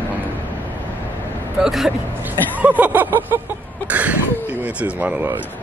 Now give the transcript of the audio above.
Bro got He went to his monologue.